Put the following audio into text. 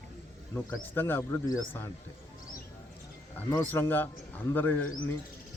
నువ్వు ఖచ్చితంగా అభివృద్ధి చేస్తా అంటే అనవసరంగా అందరినీ.